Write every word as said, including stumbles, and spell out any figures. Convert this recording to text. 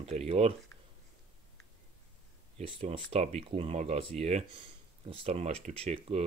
Interior. Este un stabi cu magazie. Asta nu mai știu ce.